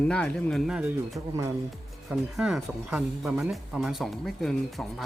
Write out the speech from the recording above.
ได้เล่มเงินน่าจะอยู่สักประมาณ1,500 2,000ประมาณเนี้ยประมาณ2ไม่เกิน2,000